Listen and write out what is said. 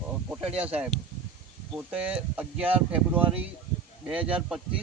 કોટડિયા સાહેબ પોતે 11 ફેબ્રુઆરી 2025.